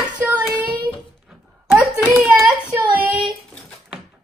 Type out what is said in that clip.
Actually. Or three, actually.